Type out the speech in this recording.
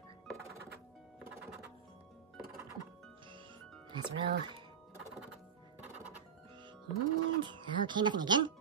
Last row. And, okay, nothing again.